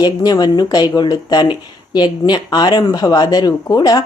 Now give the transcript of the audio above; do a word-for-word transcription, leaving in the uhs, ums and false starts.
ಯಜ್ಞವನ್ನು ಕೈಗೊಳ್ಳುತ್ತಾನೆ. ಯಜ್ಞ ಆರಂಭವಾದರೂ ಕೂಡ.